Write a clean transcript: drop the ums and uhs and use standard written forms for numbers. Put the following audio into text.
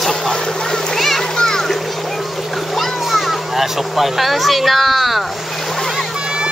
しょっぱい。あー、しょっぱいな。楽しいな。